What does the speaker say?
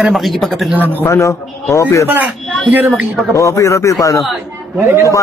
Makikipag-apir na lang ako. Paano? O, apir. Pala, kunyari makikipag-apir. O, apir, apir, paano?